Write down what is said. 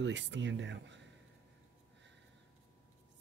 Really stand out.